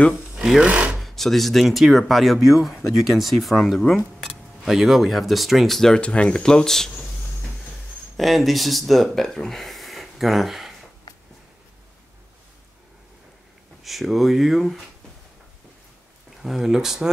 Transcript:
Here. So this is the interior patio view that you can see from the room. There you go, we have the strings there to hang the clothes. And this is the bedroom. I'm gonna show you how it looks like.